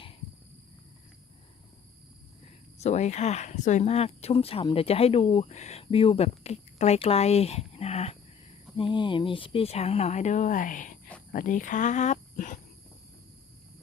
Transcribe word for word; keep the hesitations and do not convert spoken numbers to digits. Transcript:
สวยค่ะ สวยมากชุ่มฉ่ำเดี๋ยวจะให้ดูวิวแบบไกลๆนะคะ นี่มีพี่ช้างน้อยด้วย สวัสดีครับ